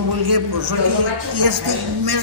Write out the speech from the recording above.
Vulgui, doncs aquí i estic més.